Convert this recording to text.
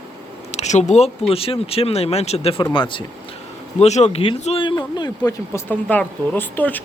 Щоб блок отримав чим найменше деформації. Блочок гільзуємо, ну і потім по стандарту росточку.